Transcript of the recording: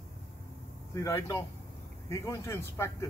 See, right now, he's going to inspect it.